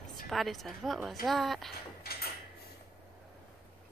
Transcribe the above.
Spotty says, what was that?